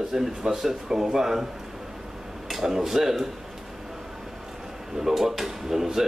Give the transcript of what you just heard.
לזה מתווסף כמובן הנוזל, זה לא רוטב, זה נוזל.